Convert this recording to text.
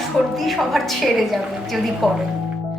সর্দি সবার ছেড়ে যাবে যদি করেন।